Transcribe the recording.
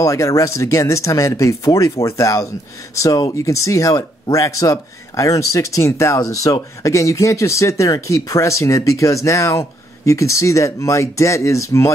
I got arrested again. This time I had to pay $44,000. So you can see how it racks up. I earned $16,000. So again, you can't just sit there and keep pressing it, because now you can see that my debt is much.